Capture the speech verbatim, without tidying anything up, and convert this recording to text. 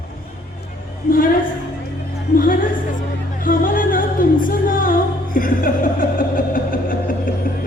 महाराज, महाराज, आम्हाला ना तुमचं नाव.